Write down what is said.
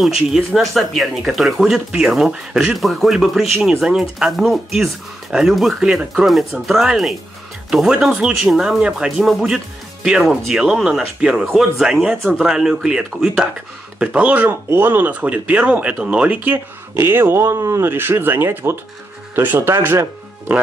Случае, если наш соперник, который ходит первым, решит по какой-либо причине занять одну из любых клеток, кроме центральной, то в этом случае нам необходимо будет первым делом на наш первый ход занять центральную клетку. Итак, предположим, он у нас ходит первым, это нолики, и он решит занять вот точно так же.